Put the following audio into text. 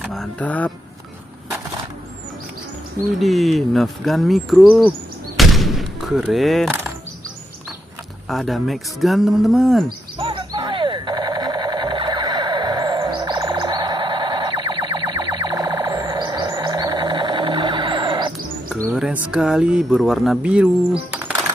Mantap. Widih, Nerf gun micro. Keren. Ada Max Gun teman-teman. Keren sekali, berwarna biru.